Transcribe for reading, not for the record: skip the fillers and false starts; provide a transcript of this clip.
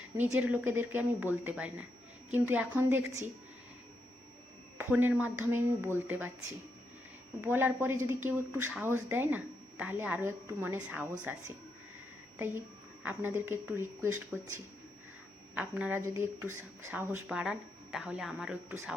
নিজের লোকেদেরকে আমি বলতে পারি না, কিন্তু এখন দেখছি ফোনের মাধ্যমে আমি বলতে পারছি। বলার পরে যদি কেউ একটু সাহস দেয় না, তাহলে আরও একটু মনে সাহস আসে। তাই আপনাদেরকে একটু রিকোয়েস্ট করছি, আপনারা যদি একটু সাহস বাড়ান তাহলে আমারও একটু সাহস।